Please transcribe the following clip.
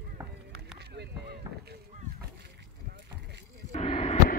When.